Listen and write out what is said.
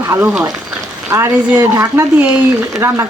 ভালো হয়। আর এই যে ঢাকনা দিয়ে এই রান্না।